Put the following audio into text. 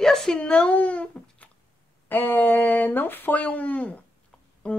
E assim, não foi um